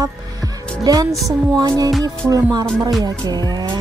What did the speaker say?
Dan semuanya ini full marmer ya, geng.